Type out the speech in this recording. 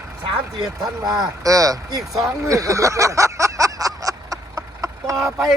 31 ธันวา เออ อีก 2 มื้อก็หมดแล้ว ต่อไป